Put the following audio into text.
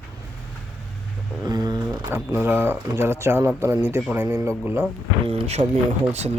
আপনারা যারা চান আপনারা নিতে পারেন এই লকগুলো, সবই হোলসেল।